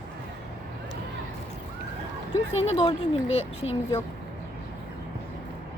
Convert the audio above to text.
Çünkü seninle doğru düzgün bir şeyimiz yok.